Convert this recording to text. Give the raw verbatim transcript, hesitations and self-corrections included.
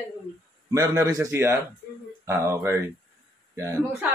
Meron na rin sa C R? Ah, okay. Yan.